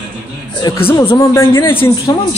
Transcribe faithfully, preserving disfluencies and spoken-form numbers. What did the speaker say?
E kızım o zaman ben gene eteğini tutamam ki.